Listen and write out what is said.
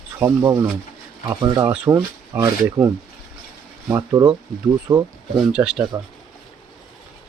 সম্ভব নয়। আপনারা আসুন আর দেখুন, মাত্র 250 টাকা।